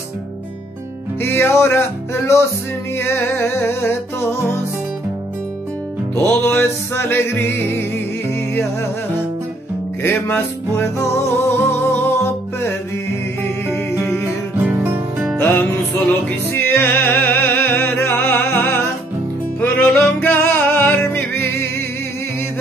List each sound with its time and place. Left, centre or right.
1.2 s music: left
6.5 s music: left
10.0 s music: left
14.6 s music: right
15.3 s music: left